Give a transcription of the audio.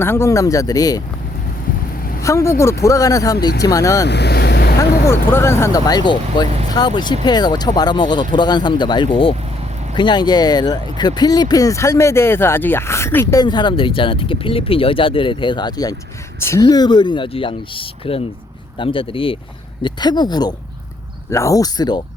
한국 남자들이 한국으로 돌아가는 사람도 있지만은 한국으로 돌아가는 사람도 말고 뭐 사업을 실패해서 뭐 처 말아먹어서 돌아가는 사람도 말고 그냥 이제 그 필리핀 삶에 대해서 아주 학을 뗀 사람들 있잖아요. 특히 필리핀 여자들에 대해서 아주 그냥 질려버린 아주 그냥 그런 남자들이 이제 태국으로, 라오스로.